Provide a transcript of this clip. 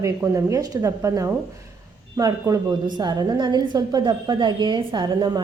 ಬೇಕು ನಮಗೆ ಅಷ್ಟು ದಪ್ಪ ನಾವು ಮಾಡ್ಕೊಳ್ಬೋದು ಸಾರನ್ನು. ನಾನಿಲ್ಲಿ ಸ್ವಲ್ಪ ದಪ್ಪದಾಗೆ ಸಾರನ್ನು.